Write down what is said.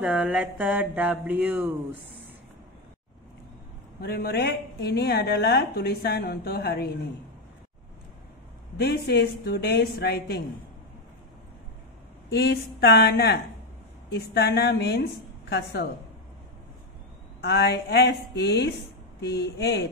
The letter W's. Murid-murid, ini adalah tulisan untuk hari ini. This is today's writing. Istana. Istana means castle. IS is TA.